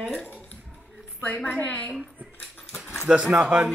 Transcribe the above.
Say my name. That's not her.